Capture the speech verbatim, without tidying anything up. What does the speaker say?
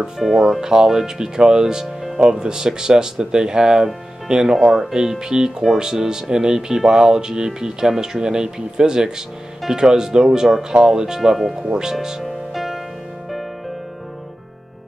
For college because of the success that they have in our A P courses, in A P Biology, A P Chemistry, and A P Physics, because those are college level courses.